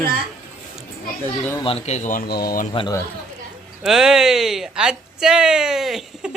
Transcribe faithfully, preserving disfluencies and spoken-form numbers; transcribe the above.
అప్పుడే చూడు, one K one one point five. ఏయ్ అచ్చే.